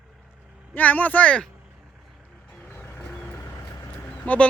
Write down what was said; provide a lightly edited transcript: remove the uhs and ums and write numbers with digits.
ย้ายมอไซค์ มาเบิ่ง